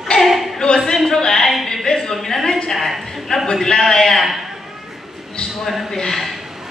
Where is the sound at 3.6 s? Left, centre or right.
Left.